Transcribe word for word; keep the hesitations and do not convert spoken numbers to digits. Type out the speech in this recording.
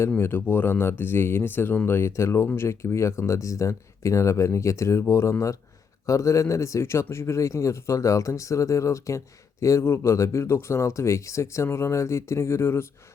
Gelmiyordu. Bu oranlar diziye yeni sezonda yeterli olmayacak gibi, yakında diziden final haberini getirir bu oranlar. Kardelenler ise üç altmış bir reytingle totalde altıncı sırada yer alırken diğer gruplarda bir doksan altı ve iki seksen oran elde ettiğini görüyoruz.